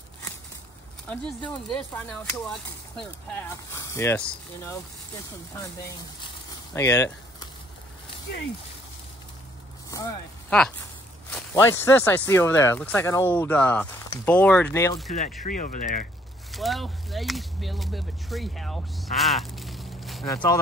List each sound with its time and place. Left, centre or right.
1.0 s speech: centre
6.2 s crumpling: centre
9.8 s speech: centre
15.4 s speech: left
16.5 s speech: centre